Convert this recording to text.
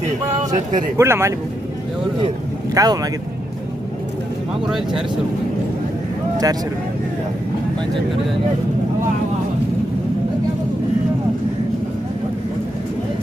शेतकरी. कुठला माल आहे भाऊ? काय हो मागित? मागू राहील 400 रुपये. 400 रुपये. 75 झाले.